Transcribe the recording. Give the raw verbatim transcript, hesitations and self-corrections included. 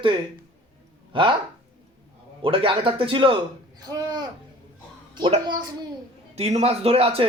হ্যাঁ, ওটা কি আগে থাকতে ছিল? হ্যাঁ, ওটা তিন মাস ধরে আছে।